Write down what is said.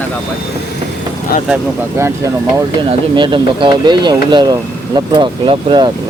આ ટાઈપનો કાંઈક ગાંઠિયાનો માહોલ છે ને. હજુ મેડમ તો ખાવા બેસી ગયા, ઉલારો લપરક લપરક.